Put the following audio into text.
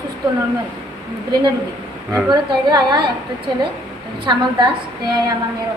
সুস্থ, নর্মাল, ব্রেনের রুগী। তারপরে তাইরে আয়া একটা ছেলে শ্যামল দাস, তে আয়া আমার মেয়ের।